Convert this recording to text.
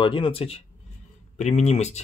11. Применимость.